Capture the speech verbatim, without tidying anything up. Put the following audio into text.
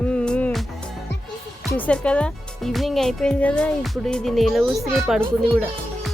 చూసారు కదా, ఈవినింగ్ అయిపోయింది కదా. ఇప్పుడు ఇది నేల ఊసిరి పడుకుంది కూడా.